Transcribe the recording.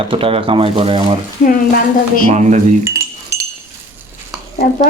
এত টাকা কামাই করে আমার বান্ধবী। বান্ধবী। তারপর।